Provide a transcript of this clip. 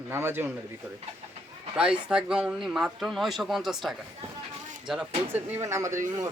নামাজি ওড়নার ভিতরে। প্রাইস থাকবে অনলি মাত্র 950 টাকা। যারা ফুল সেট নেবেন, আমাদের ইমো।